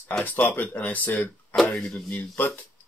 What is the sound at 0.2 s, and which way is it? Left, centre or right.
Speech, left.